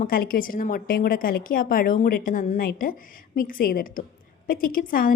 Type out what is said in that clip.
കലക്കി വെച്ചിരുന്ന മുട്ടയും കൂടെ കലക്കി ആ പഴവും കൂടെ ഇട്ട് നന്നായിട്ട് മിക്സ് ചെയ്തെടുത്തു. അപ്പോഴത്തേക്കും സാധനം.